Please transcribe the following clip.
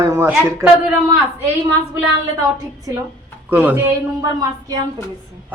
মাছের একটা দুইটা মাছ, এই মাছগুলো আনলে তাও ঠিক ছিল। কোন মাছ? এই যে এই নম্বর মাছ কি আনতে গেছে?